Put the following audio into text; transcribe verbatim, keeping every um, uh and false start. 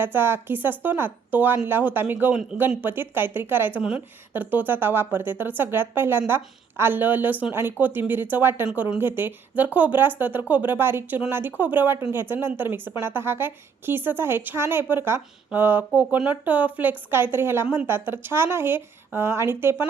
चा किस असतो ना, तो आणला होता मी गौन गणपतीत काहीतरी करायचं म्हणून, तर तोच आता वापरते. तर सगळ्यात पहिल्यांदा आलं, लसूण आणि कोथिंबिरीचं वाटण करून घेते. जर खोबरं असतं तर खोबरं बारीक चिरून आधी खोबरं वाटून घ्यायचं, नंतर मिक्स. पण आता हा काय खीसच आहे, छान आहे बरं का. कोकोनट फ्लेक्स काहीतरी ह्याला म्हणतात, तर छान आहे. आणि ते पण.